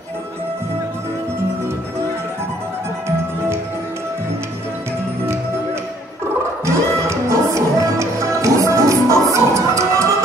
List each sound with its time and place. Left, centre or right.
6.6 s music: right